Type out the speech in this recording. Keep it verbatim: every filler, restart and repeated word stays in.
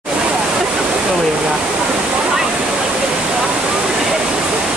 Ito, yun nga.